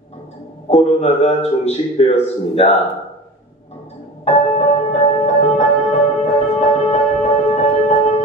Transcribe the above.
코로나가 종식되었습니다.